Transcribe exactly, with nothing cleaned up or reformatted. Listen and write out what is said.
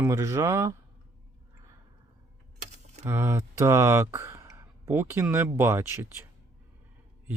Мережа. А, так, поки не бачить.